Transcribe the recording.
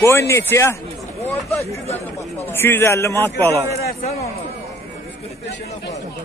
Qoyun neçəyə? 250 manat balalı.